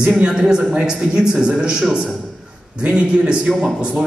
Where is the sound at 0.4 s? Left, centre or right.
Centre.